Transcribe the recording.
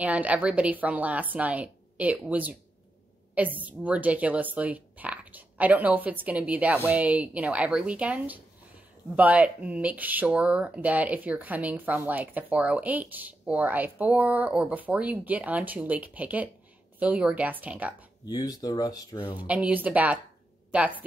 And everybody from last night, it was as ridiculously packed. I don't know if it's going to be that way, you know, every weekend, but make sure that if you're coming from like the 408 or I-4 or before you get onto Lake Pickett, fill your gas tank up. Use the restroom. And use the bath. That's